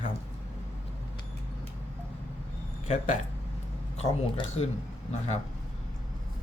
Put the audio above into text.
ครับ แค่แตะ ข้อมูลก็ขึ้นนะครับ